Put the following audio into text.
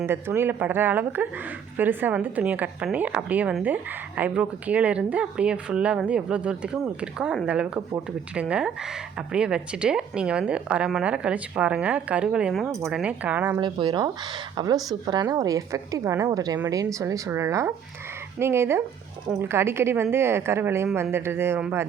இந்த துணியில் படுற அளவுக்கு பெருசாக வந்து துணியை கட் பண்ணி அப்படியே வந்து ஐப்ரோக்கு கீழே இருந்து அப்படியே ஃபுல்லாக வந்து எவ்வளோ தூரத்துக்கு உங்களுக்கு இருக்கோ அந்த அளவுக்கு போட்டு விட்டுடுங்க. அப்படியே வச்சுட்டு நீங்கள் வந்து அரை மணி நேரம் கழித்து பாருங்கள், கருவளையமும் உடனே காணாமலே போயிடும். அவ்வளோ சூப்பரான ஒரு எஃபெக்டிவான ஒரு ரெமடின்னு சொல்லலாம். நீங்கள் இதை உங்களுக்கு அடிக்கடி வந்து கருவளையம் வந்துடுது, ரொம்ப.